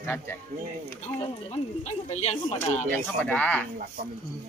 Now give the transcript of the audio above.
สะใจ เอ้ามันก็เป็นเรื่องธรรมดา เรื่องธรรมดา หลักความเป็นจริง